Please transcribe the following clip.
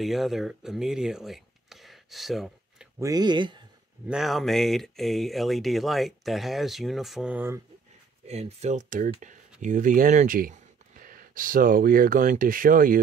The other immediately. So we now made a LED light that has uniform and filtered UV energy. So we are going to show you.